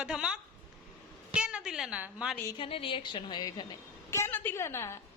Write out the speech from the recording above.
ধমক কেন দিলে না? মারি এখানে রিয়াকশন হয় এখানে। কেন দিলে না?